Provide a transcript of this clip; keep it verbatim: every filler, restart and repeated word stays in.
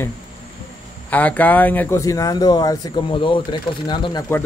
Acá en el cocinando, hace como dos o tres cocinando, me acuerdo.